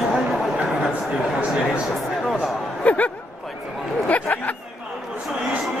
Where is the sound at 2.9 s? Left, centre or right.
Left.